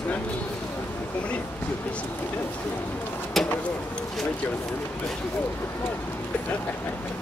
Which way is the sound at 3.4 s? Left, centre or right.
Centre.